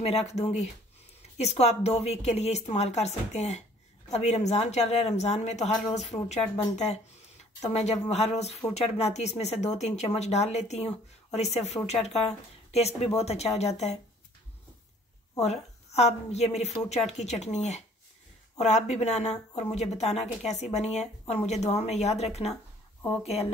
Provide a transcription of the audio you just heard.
में रख दूँगी। इसको आप 2 वीक के लिए इस्तेमाल कर सकते हैं। अभी रमज़ान चल रहा है, रमज़ान में तो हर रोज़ फ्रूट चाट बनता है, तो मैं जब हर रोज़ फ्रूट चाट बनाती हूँ इसमें से 2-3 चम्मच डाल लेती हूँ और इससे फ्रूट चाट का टेस्ट भी बहुत अच्छा हो जाता है। और अब ये मेरी फ्रूट चाट की चटनी है और आप भी बनाना और मुझे बताना कि कैसी बनी है और मुझे दुआओं में याद रखना। ओके, अल्लाह।